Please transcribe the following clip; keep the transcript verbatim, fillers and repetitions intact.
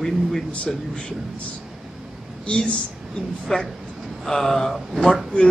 Win-win solutions is in fact uh, what will